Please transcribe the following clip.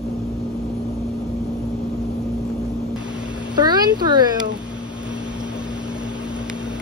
Through and through.